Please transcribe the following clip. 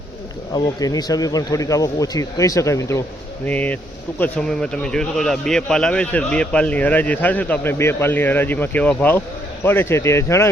આવક એની હિસાબે પણ થોડીક આવક ઓછી કહી શકાય મિત્રો. ને ટૂંક જ સમયમાં તમે જોઈ શકો છો, આ બે પાલ આવે છે, બે પાલની હરાજી થશે તો આપણે બે પાલની હરાજીમાં કેવા ભાવ પડે છે તે જણાવી.